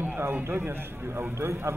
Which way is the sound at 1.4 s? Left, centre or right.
Right.